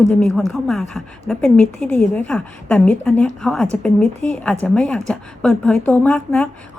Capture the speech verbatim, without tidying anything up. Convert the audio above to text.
คุณจะมีคนเข้ามาค่ะ และเป็นมิตรที่ดีด้วยค่ะ แต่มิตรอันเนี้ยเขาอาจจะเป็นมิตรที่อาจจะไม่อยากจะเปิดเผยตัวมากนัก